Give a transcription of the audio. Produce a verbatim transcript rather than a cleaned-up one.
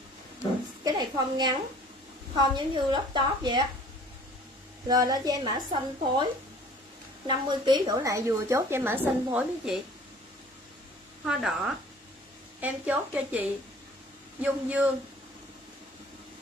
Cái này form ngắn, form giống như laptop vậy á. Rồi lên cho em mã xanh phối, năm mươi ki lô gam đổ lại vừa chốt cho em mã xanh phối mấy chị. Hoa đỏ em chốt cho chị Dung Dương.